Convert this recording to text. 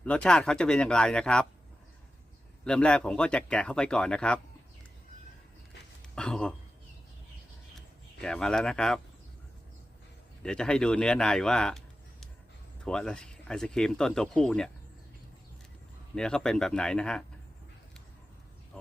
รสชาติเขาจะเป็นอย่างไรนะครับ เริ่มแรกผมก็จะแกะเข้าไปก่อนนะครับ โอ้โห แกะมาแล้วนะครับ เดี๋ยวจะให้ดูเนื้อในว่า ถั่วไอศครีมต้นตัวผู้เนี่ย เนื้อเขาเป็นแบบไหนนะฮะ